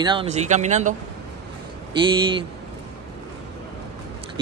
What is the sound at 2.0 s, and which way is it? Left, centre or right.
Speech, centre.